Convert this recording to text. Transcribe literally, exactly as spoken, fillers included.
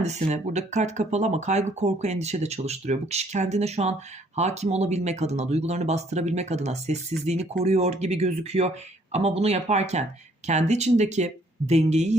Kendisini, burada kart kapalı ama kaygı, korku, endişe de çalıştırıyor. Bu kişi kendine şu an hakim olabilmek adına, duygularını bastırabilmek adına sessizliğini koruyor gibi gözüküyor. Ama bunu yaparken kendi içindeki dengeyi